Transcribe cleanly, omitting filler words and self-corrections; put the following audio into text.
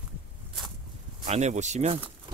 안에 보시면